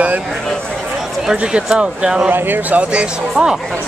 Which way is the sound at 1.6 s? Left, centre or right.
Centre.